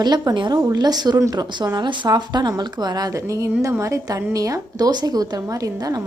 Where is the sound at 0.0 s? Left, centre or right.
Right.